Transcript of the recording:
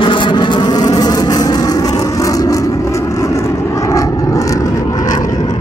(no speech)